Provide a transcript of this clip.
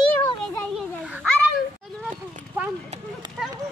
हो गए, जाइए जाइए।